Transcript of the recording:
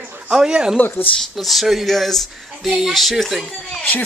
Oh yeah, and look, let's show you guys the shoe thing. Shoe.